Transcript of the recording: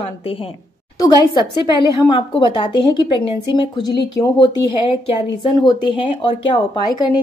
जानते हैं। तो गाइस, सबसे पहले हम आपको बताते हैं कि प्रेगनेंसी में खुजली क्यों होती है, क्या रीज़न होते हैं और क्या उपाय करने।